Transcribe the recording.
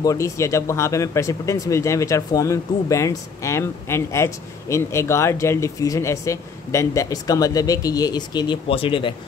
Bodies या जब वहाँ पे हमें प्रेसिपिटेंट्स मिल जाएँ which are forming two bands M and H in agar gel diffusion assay, then इसका मतलब है कि ये इसके लिए पॉजिटिव है।